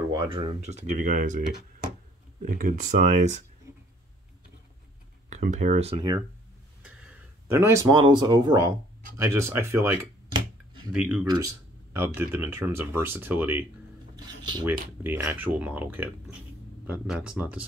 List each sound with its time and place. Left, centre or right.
0.1 s speech: centre
2.4 s speech: right
5.3 s speech: right
7.4 s cutlery: centre
9.1 s speech: centre
10.9 s speech: centre
11.2 s cutlery: centre